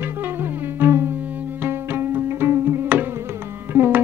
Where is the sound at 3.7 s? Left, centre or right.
Right.